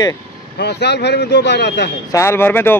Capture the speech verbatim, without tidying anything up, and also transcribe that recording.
हाँ, साल भर में दो बार आता है। साल भर में दो।